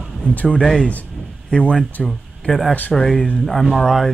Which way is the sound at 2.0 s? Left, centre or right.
Centre.